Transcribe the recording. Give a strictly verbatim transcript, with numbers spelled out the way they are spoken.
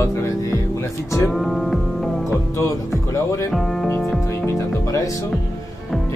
A través de un afiche con todos los que colaboren, y te estoy invitando para eso.